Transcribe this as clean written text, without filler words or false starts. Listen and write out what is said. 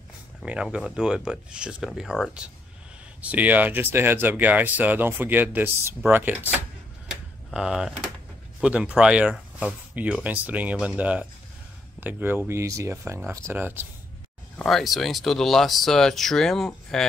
I mean, I'm gonna do it, but it's just gonna be hard. So yeah, just a heads up, guys, don't forget this brackets. Put them prior of you installing even the grill will be easier thing after that. Alright, so install the last trim.